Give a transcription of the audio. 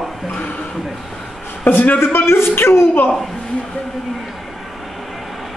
Ha segnato il bagno schiuma!